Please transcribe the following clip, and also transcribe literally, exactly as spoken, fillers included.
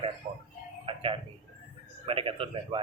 แบตหมด อาการนี้ ไม่ได้กระตุ้นแบตไว.